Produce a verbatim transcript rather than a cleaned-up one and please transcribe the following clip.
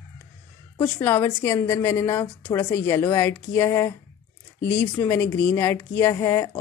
कुछ फ्लावर्स के अंदर मैंने ना थोड़ा सा येलो ऐड किया है, लीव्स में मैंने ग्रीन ऐड किया है।